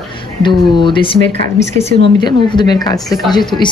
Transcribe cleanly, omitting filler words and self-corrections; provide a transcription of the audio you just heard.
Desse mercado. Me esqueci o nome de novo do mercado, vocês acreditam?